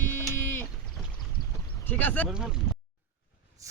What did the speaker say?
ঠিক আছে।